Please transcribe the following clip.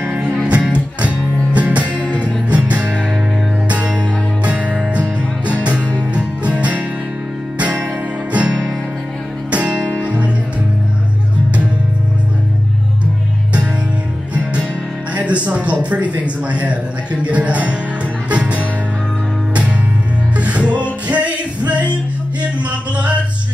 I had this song called Pretty Things in my head, and I couldn't get it out. Cocaine flame in my bloodstream.